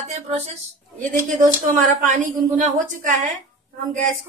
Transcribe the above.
हैं प्रोसेस। ये देखिए दोस्तों, हमारा पानी गुनगुना हो चुका है। हम गैस को